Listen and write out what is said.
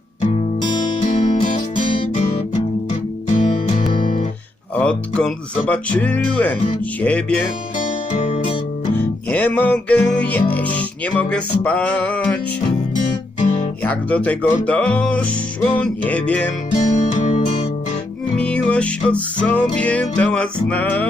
Odkąd zobaczyłem ciebie, nie mogę jeść, nie mogę spać. Jak do tego doszło, nie wiem. Miłość o sobie dała znać.